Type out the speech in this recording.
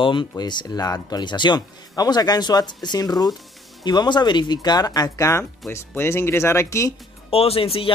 Pues la actualización. Vamos acá en Swap sin root y vamos a verificar acá, pues puedes ingresar aquí o sencillamente.